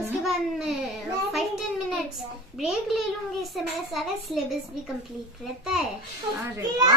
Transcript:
उसके बाद मैं 5-10 मिनट्स ब्रेक ले लूंगी, इससे मेरा सारा सिलेबस भी कंप्लीट रहता है। अरे वाह।